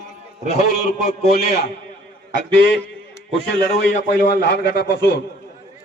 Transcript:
राहुल उर्फ कोल्या, अगदी कुशल लढवई या पैलवान लहान गटापासून.